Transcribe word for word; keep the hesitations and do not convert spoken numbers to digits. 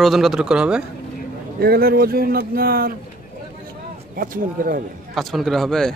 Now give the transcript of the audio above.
ওজন কতটুকু করে হবে? এগুলোর ওজন আপনার পাঁচ মণ করে হবে। পাঁচ মণ করে হবে।